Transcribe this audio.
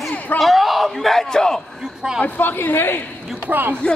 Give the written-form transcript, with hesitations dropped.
Are all mental! You promised. I fucking hate. You promised.